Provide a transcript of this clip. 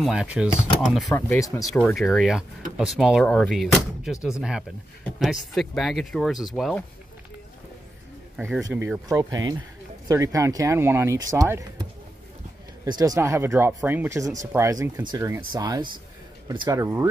Latches on the front basement storage area of smaller RVs. It just doesn't happen. Nice thick baggage doors as well. Right here's going to be your propane. 30-pound can, one on each side. This does not have a drop frame, which isn't surprising considering its size, but it's got a